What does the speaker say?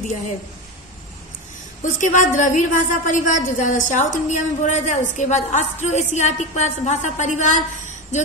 दिया है। उसके बाद द्रविड़ भाषा परिवार जो ज्यादा साउथ इंडिया में बोला जाता है। उसके बाद ऑस्ट्रो एशियाटिक भाषा परिवार जो